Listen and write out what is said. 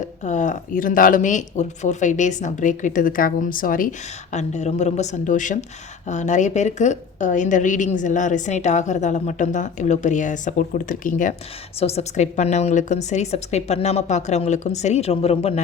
இருந்தாலுமே ஒரு 4-5 டேஸ் நான் பிரேக் விட்டதுக்காகவும் சாரி. அண்ட் ரொம்ப ரொம்ப சந்தோஷம். நிறைய பேருக்கு இந்த ரீடிங்ஸ் எல்லாம் ரெசனேட் ஆகிறதால மட்டும்தான் இவ்வளோ பெரிய சப்போர்ட் கொடுத்துருக்கீங்க. ஸோ சப்ஸ்கிரைப் பண்ணவங்களுக்கும் சரி, சப்ஸ்கிரைப் பண்ணாமல் பார்க்குறவங்களுக்கும் சரி, ரொம்ப ரொம்ப.